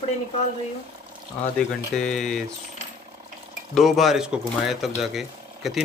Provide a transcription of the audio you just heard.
कपड़े निकाल रही हूँ। आधे घंटे 2 बार इसको घुमाया तब जाके। कितनी।